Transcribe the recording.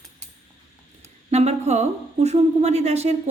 Number খ, কুসুম কুমারী দাশের।